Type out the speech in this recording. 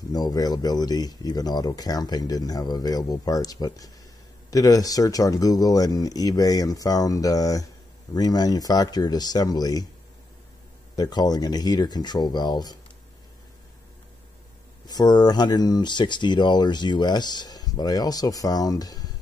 No availability. Even Autocamping didn't have available parts, but did a search on Google and eBay and found remanufactured assembly. They're calling it a heater control valve for $160 US. But I also found